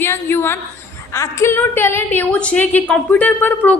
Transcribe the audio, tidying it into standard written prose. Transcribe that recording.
દિવ્યાંગ યુવાન આકિલનો ટેલેન્ટ એવો છે કે કોમ્પ્યુટર પર.